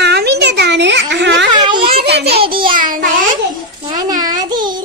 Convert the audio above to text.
ആമിന്റെതാണ്. ചെടിയാണ്. ഞാൻ ആദ്യം.